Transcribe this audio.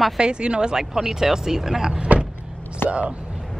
My face, you know, it's like ponytail season now. So.